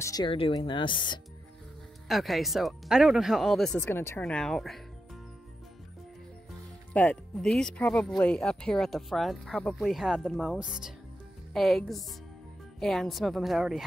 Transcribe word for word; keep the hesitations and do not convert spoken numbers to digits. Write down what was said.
Last year doing this. Okay, so I don't know how all this is gonna turn out, but these probably up here at the front probably had the most eggs, and some of them had already